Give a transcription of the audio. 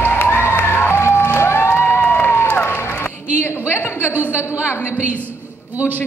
И в этом году за главный приз «Лучший